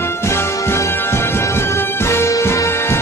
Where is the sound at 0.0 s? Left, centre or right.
Left.